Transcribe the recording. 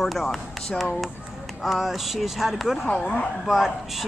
Dog. So she's had a good home, but she